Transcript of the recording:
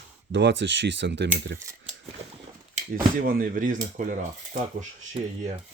26 см. І всі вони в різних кольорах. Також ще є.